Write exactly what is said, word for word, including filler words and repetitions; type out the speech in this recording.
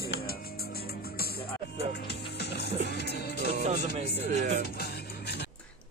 Yeah. That sounds amazing. Yeah.